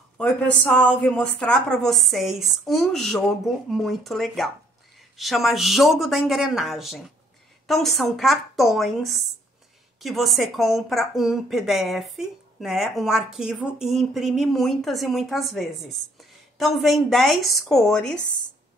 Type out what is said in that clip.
Oi, pessoal, vim mostrar para vocês um jogo muito legal. Chama Jogo da Engrenagem. Então, são cartões que você compra um PDF, né, um arquivo e imprime muitas e muitas vezes. Então, vem 10 cores.